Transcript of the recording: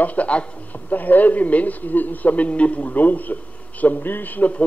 Første akt, der havde vi menneskeheden som en nebulose, som lysende.